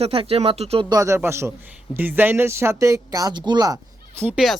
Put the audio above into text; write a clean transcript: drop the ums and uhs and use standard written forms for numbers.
থাকছে মাত্র 14,500। ডিজাইনের সাথে কাজগুলা ফুটে আছে।